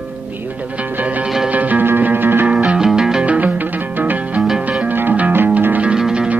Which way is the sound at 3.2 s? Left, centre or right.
Right.